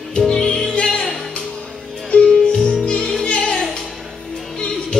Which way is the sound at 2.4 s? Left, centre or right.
Left.